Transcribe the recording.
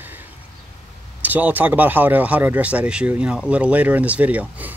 So I'll talk about how to address that issue, you know, a little later in this video.